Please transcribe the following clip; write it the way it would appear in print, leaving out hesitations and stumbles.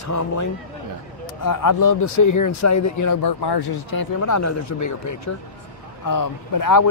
Humbling. Yeah. I'd love to sit here and say that, you know, Burt Myers is a champion, but I know there's a bigger picture. But I would.